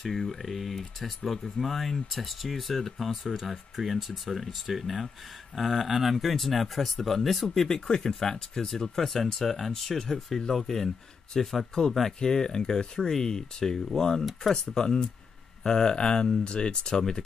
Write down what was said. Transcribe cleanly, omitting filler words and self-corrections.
To a test blog of mine, test user, the password I've pre-entered, so I don't need to do it now. And I'm going to now press the button. This will be a bit quick, in fact, because it'll press enter and should hopefully log in. So if I pull back here and go 3, 2, 1, press the button, and it's told me the